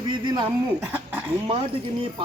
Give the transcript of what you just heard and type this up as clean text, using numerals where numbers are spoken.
వీధిన అమ్ము ముమ్మాటికి నీ.